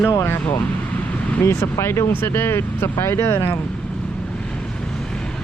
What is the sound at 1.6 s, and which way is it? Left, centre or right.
Speech, left.